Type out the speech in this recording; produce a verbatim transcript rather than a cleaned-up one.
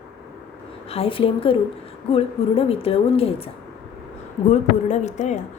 High flame करून गूळ पूर्ण वितळवून घ्यायचा. गूळ पूर्ण वितळला.